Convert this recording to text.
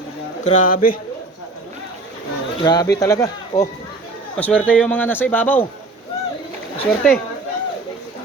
Grabe. Grabe talaga. Oh. Paswerte yung mga nasa ibabaw. Paswerte.